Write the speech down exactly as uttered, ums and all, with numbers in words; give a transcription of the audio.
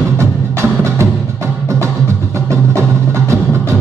(no speech)